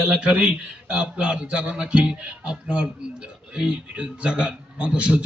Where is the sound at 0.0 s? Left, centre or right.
Centre.